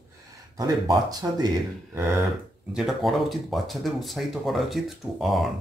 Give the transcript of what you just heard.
তাহলে বাচ্চাদের যেটা করা উচিত, বাচ্চাদের উৎসাহিত করা উচিত টু আর্ন।